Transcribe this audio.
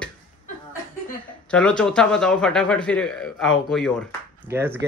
चलो चौथा बताओ फटाफट, फिर आओ कोई और। गैस।